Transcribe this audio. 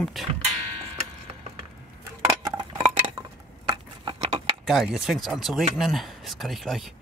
Geil, jetzt fängt es an zu regnen. Das kann ich gleich.